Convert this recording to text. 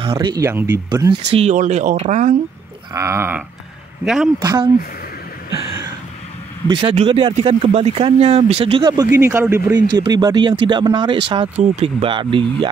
Yang dibenci oleh orang. Nah, gampang. Bisa juga diartikan kebalikannya. Bisa juga begini kalau diperinci, pribadi yang tidak menarik satu, pribadi.